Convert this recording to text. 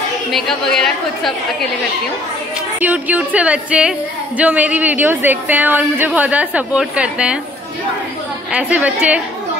Makeup वगैरह खुद सब अकेले करती हूँ। क्यूट क्यूट से बच्चे जो मेरी वीडियोस देखते हैं और मुझे बहुत ज़्यादा सपोर्ट करते हैं, ऐसे बच्चे।